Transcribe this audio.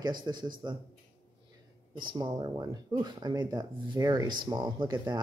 Guess this is the smaller one. Oof, I made that very small. Look at that.